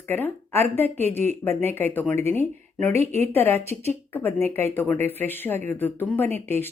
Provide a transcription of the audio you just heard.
ಅರ್ಧ ಕೆಜಿ ಬದನೆಕಾಯಿ ತೊಗೊಂಡಿದ್ದೀನಿ. ನೋಡಿ, ಈ ಥರ ಚಿಕ್ಕ ಚಿಕ್ಕ ಬದನೆಕಾಯಿ ತೊಗೊಂಡ್ರೆ ಫ್ರೆಶ್ ಆಗಿರೋದು ತುಂಬಾ ಟೇಸ್ಟ್.